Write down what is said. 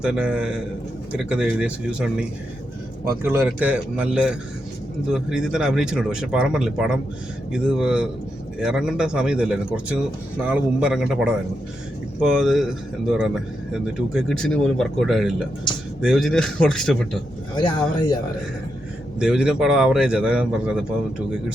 തന്നെ തിരക്കഥ എഴുതിയ സിജു സണ്ണി, ബാക്കിയുള്ളവരൊക്കെ നല്ല എന്തുവാ രീതിയിൽ തന്നെ അഭിനയിച്ചിട്ടുണ്ട്. പക്ഷെ പടം പറഞ്ഞില്ലേ, പടം ഇത് ഇറങ്ങേണ്ട സമയം ഇതല്ലായിരുന്നു, കുറച്ച് നാൾ മുമ്പ് ഇറങ്ങേണ്ട പടമായിരുന്നു. ഇപ്പോൾ അത് എന്താ പറയുന്നത്, എന്ത് 2K കിഡ്സിന് പോലും വർക്കൗട്ട് ആയില്ല. ദേവജിന് പടം ഇഷ്ടപ്പെട്ടോ? അവർ ആവറേജാ പറയുന്നത്. ദേവജിന് പടം ആവറേജ്, അതാ ഞാൻ പറഞ്ഞത്. അപ്പോൾ 2K kids.